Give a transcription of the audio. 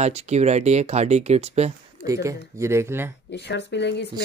आज की वैरायटी है खादी किड्स पे, ठीक है, ये देख लें। ये शर्ट्स मिलेंगी इसमें।